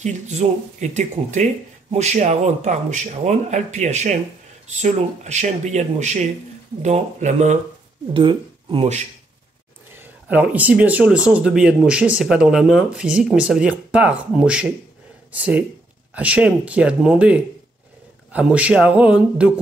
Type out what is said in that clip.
Qu'ils ont été comptés, Moshe Aaron par Moshe Aaron, Alpi Hashem, selon Hashem Beyad Moshe, dans la main de Moshe. Alors ici, bien sûr, le sens de Beyad Moshe, c'est pas dans la main physique, mais ça veut dire par Moshe. C'est Hashem qui a demandé à Moshe Aaron de